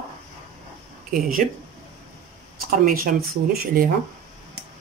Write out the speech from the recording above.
كيعجب. التقرميشه ما تسولوش عليها.